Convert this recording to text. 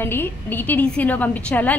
అండి. డిటీడీసీలో పంపించాలా?